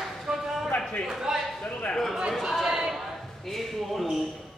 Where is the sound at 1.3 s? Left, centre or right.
Centre.